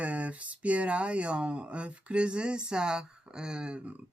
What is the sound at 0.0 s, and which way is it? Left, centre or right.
Speech, right.